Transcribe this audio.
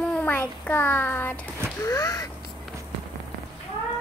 Oh my God.